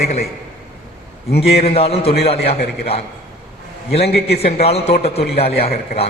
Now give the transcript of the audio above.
இங்கே இருந்தாலும் தொழிலாளியாக இருக்கிறான், இலங்கைக்கு சென்றாலும் தோட்ட தொழிலாளியாக இருக்கிறான்.